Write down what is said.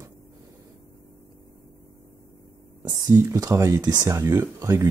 Si le travail était sérieux, régulier,